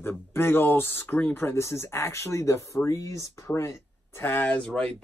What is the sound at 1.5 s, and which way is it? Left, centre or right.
Speech, left.